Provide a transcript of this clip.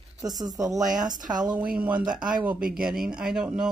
This is the last Halloween one that I will be getting. I don't know